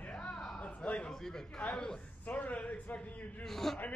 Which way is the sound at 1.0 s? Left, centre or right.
Centre.